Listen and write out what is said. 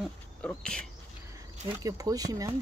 이렇게 보시면.